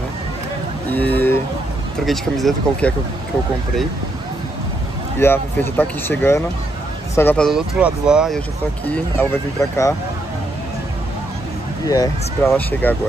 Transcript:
E troquei de camiseta, coloquei a que eu comprei. E a Fefe já tá aqui chegando. Só que ela tá do outro lado lá e eu já tô aqui. Ela vai vir pra cá. E é, esperar ela chegar agora.